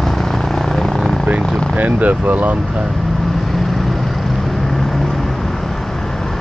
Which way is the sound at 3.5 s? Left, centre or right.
Centre.